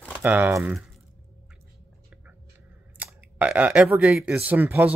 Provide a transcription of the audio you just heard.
Evergate is some puzzle.